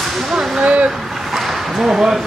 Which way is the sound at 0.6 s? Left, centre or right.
Right.